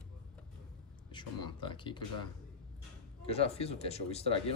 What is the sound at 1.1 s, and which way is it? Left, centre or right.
Speech, centre.